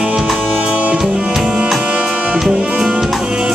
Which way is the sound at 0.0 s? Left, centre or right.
Centre.